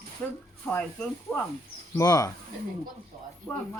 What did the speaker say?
เป็นถอยเป็นข่วง บ่ ความ